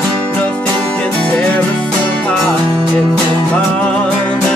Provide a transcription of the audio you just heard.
Nothing can tear us apart anymore.